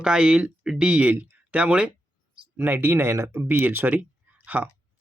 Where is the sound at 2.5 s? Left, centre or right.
Right.